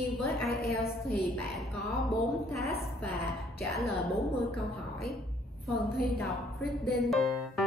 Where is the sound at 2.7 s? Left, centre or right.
Left.